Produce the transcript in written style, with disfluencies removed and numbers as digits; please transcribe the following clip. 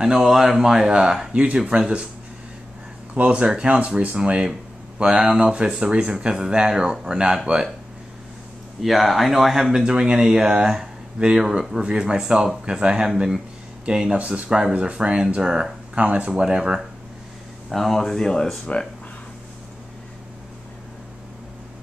I know a lot of my YouTube friends just closed their accounts recently, but I don't know if it's the reason because of that or not, but yeah, I know I haven't been doing any video reviews myself because I haven't been getting enough subscribers or friends or comments or whatever. I don't know what the deal is, but.